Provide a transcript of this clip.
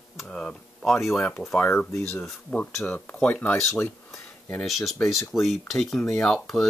audio amplifier. These have worked quite nicely, and it's just basically taking the output.